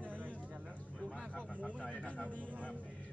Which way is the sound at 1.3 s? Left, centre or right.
Left.